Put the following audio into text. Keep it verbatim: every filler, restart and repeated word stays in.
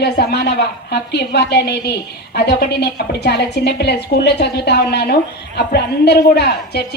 సమాన హక్కు ఇవ్వాలి అనేది అదొకటి. నేను అప్పుడు చాలా చిన్నపిల్లల స్కూల్లో చదువుతా ఉన్నాను. అప్పుడు అందరూ కూడా చర్చి.